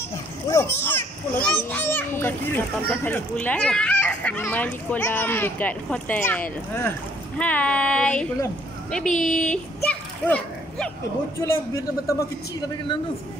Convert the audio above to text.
Oh, kaki dia. 18 hari bulan mandi kolam dekat hotel. Hai. Kolam. Baby. Oh, bocor lah, biar bertambah kecil lah dalam tu.